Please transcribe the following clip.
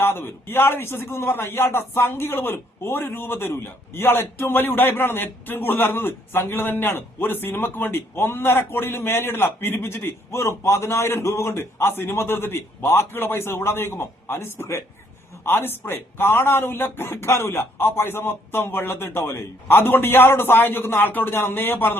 വരും. ഇയാൾ വിശ്വസിക്കുന്നു പറഞ്ഞാൽ ഇയാളുടെ സംഘികൾ പോലും ഒരു രൂപ തരൂല. ഇയാൾ ഏറ്റവും വലിയ ഉടായ്പനാണെന്ന് ഏറ്റവും കൂടുതൽ അറിയുന്നത് സംഘികൾ തന്നെയാണ്. ഒരു സിനിമക്ക് വേണ്ടി 1.5 കോടിയിൽ മേലെയിടില്ല പിരിപ്പിച്ചിട്ട് വെറും 10,000 രൂപ കൊണ്ട് ആ സിനിമ തീർത്തിട്ട് ബാക്കിയുള്ള പൈസ എവിടാന്ന് ചോദിക്കുമ്പോ അനിസ്പ്രേ അനിസ്പ്രേ, കാണാനുമില്ല കേൾക്കാനുമില്ല, ആ പൈസ മൊത്തം വെള്ളത്തിട്ട പോലെ. അതുകൊണ്ട് ഇയാളോട് സഹായം ചോദിക്കുന്ന ആൾക്കാരോട് ഞാൻ അന്നേ പറഞ്ഞു.